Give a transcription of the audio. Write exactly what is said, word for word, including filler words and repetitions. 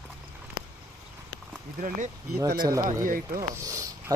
ಇದರಲ್ಲಿ ಈ ತಲೆ ಈ ಹೈಟು.